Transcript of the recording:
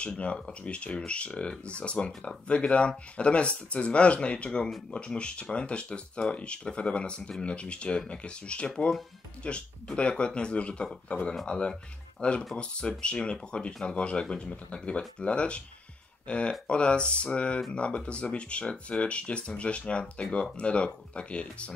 Oczywiście już z osobą, która wygra. Natomiast co jest ważne i o czym musicie pamiętać, to jest to, iż preferowane są terminy oczywiście, jak jest już ciepło. Chociaż tutaj akurat nie jest duży to problem, ale żeby po prostu sobie przyjemnie pochodzić na dworze, jak będziemy to nagrywać, latać. Oraz no, aby to zrobić przed 30 września tego roku. Takie są.